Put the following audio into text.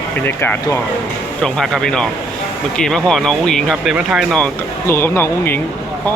บรรยากาศช่วงพักครับพี่น้อง เมื่อกี้มาพอน้องอุ้งอิงครับได้มาทายน้องลูกกับน้องอุ้งอิงพอ